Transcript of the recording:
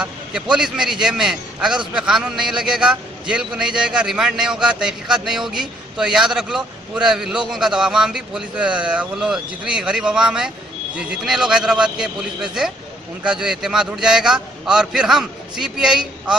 कि पुलिस मेरी जेब में है, अगर उस पर कानून नहीं लगेगा, जेल को नहीं जाएगा, रिमांड नहीं होगा, तहकीकात नहीं होगी, तो याद रख लो पूरा लोगों का तो अवाम भी पुलिस, वो लोग जितनी गरीब अवाम है, जितने लोग हैदराबाद के पुलिस पे से उनका जो एतमाद उठ जाएगा। और फिर हम CPI।